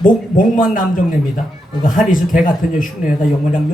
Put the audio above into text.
목만 남정네입니다. 그 하리수 개 같은 여 흉내내다 용모양.